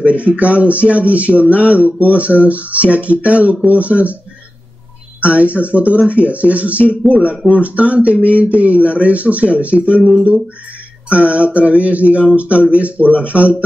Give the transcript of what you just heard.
Verificado, se ha adicionado cosas, se ha quitado cosas a esas fotografías. Y eso circula constantemente en las redes sociales y todo el mundo, a través, digamos, tal vez por la falta.